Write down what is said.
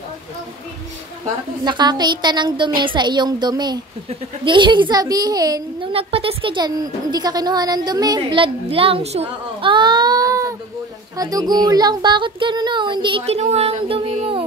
Nakakita ng dumi sa iyong dumi. Di ibig sabihin, nung nagpa-test ka dyan, hindi ka kinuha ng dumi. Blood lang. Shoot. Ah! Sa dugo lang. Dugo lang. Bakit gano'n no? Hindi ikinuha ang dumi mo.